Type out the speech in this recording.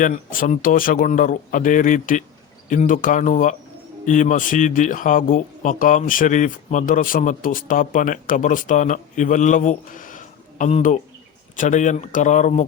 ಸಂತೋಷಗೊಂಡರು. ಅದೇ ರೀತಿ ಇಂದು ಕಾಣುವ ಈ ಮಸೀದಿ ಹಾಗೂ ಮಕಾಂ ಶರೀಫ್, ಮದ್ರಸ ಮತ್ತು ಸ್ಥಾಪನೆ, ಕಬರಸ್ಥಾನ ಇವೆಲ್ಲವೂ ಅಂದು ಚಡೆಯನ್ ಕರಾರು.